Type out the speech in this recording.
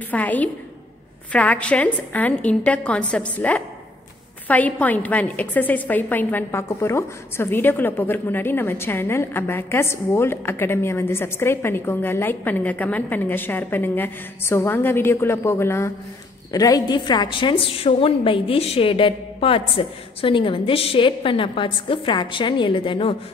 5 fractions and inter கான்செப்ட்ஸில் 5.1 exercise 5.1 பார்க்க போகிறோம். So வீடியோக்குள்ளே போகிறதுக்கு முன்னாடி நம்ம channel abacus world அகாடமியை வந்து சப்ஸ்கிரைப் பண்ணிக்கோங்க, லைக் பண்ணுங்கள், கமெண்ட் பண்ணுங்கள், ஷேர் பண்ணுங்கள். ஸோ வாங்க வீடியோக்குள்ளே போகலாம். Write the fractions shown by the shaded parts. So நீங்கள் வந்து ஷேட் பண்ண பார்ட்ஸ்க்கு ஃப்ராக்ஷன் எழுதணும்.